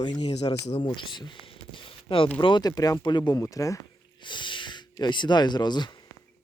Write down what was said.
Ой, ні, зараз я замочуся. Але попробувати прям по-любому треба. Я сідаю зразу.